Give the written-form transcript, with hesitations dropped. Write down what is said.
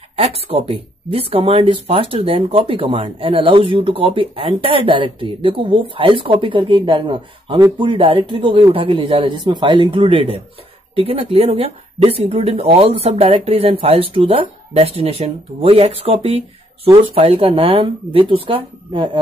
Xcopy, this command is faster than copy command and allows you to copy entire directory. देखो वो files copy करके एक directory, हम एक पूरी डायरेक्टरी को कहीं उठा के ले जा रहे हैं जिसमें फाइल इंक्लूडेड है, ठीक है ना, क्लियर हो गया। Disk included all sub directories and files to the destination. तो वही x copy, source file का नाम विथ उसका।